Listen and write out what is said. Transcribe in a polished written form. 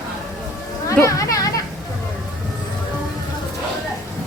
Do.